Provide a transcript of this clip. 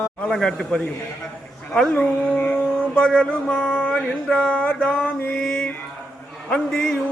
ஆலங்காட்டு பதிகம். அல்லும் பகலுமா நின்றார் தாமி அந்தியும்.